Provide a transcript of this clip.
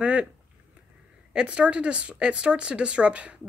It starts to disrupt.